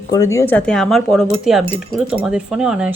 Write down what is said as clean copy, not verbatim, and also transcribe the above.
করে দিও, যাতে আমার পরবর্তী আপডেটগুলো তোমাদের ফোনে অনায়াসে।